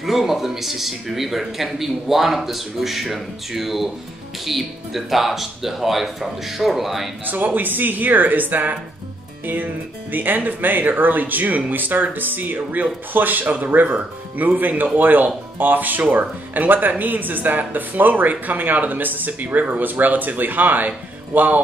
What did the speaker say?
Plume of the Mississippi River can be one of the solutions to keep detached the oil from the shoreline. So what we see here is that in the end of May to early June, we started to see a real push of the river moving the oil offshore. And what that means is that the flow rate coming out of the Mississippi River was relatively high, while